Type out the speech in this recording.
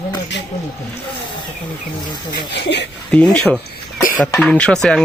300? তা 300 চ্যাং।